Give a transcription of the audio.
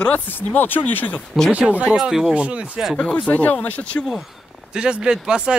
Драться снимал, что мне еще делать? Ну выкинул просто его вон. Какую заяву? Насчет чего? Ты сейчас, блядь, посадят.